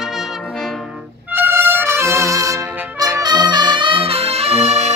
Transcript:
(no speech)